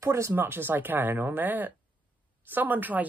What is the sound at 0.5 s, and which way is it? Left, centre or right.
Speech, right.